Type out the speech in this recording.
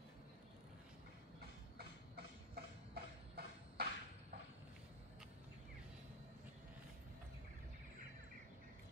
(no speech)